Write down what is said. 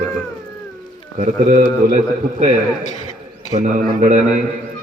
खरं तर बोलायचं खूप काही आहे, पण मंडळाने.